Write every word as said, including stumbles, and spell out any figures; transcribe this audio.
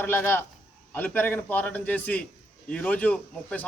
లాగా అలుపెరగని పోరాటం చేసి ఈరోజు ముప్పై.